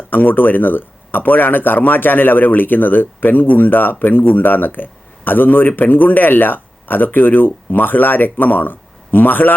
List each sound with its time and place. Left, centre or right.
0.1 s speech: left